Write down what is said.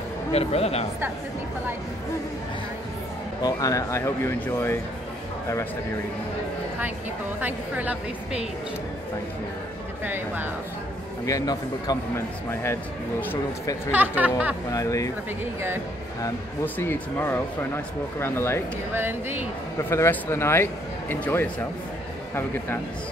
You got a brother now. Stuck with me for life. Well, Anna, I hope you enjoy the rest of your evening. Thank you, Paul. Thank you for a lovely speech. Thank you. You did very well. I'm getting nothing but compliments. My head will struggle to fit through the door when I leave. Got a big ego. We'll see you tomorrow for a nice walk around the lake. You will indeed. But for the rest of the night, enjoy yourself. Have a good dance.